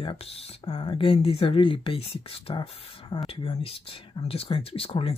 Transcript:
Apps. Again, these are really basic stuff, to be honest. I'm just going through, scrolling.